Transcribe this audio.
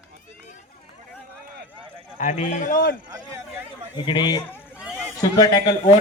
आणि इकडे super tackle.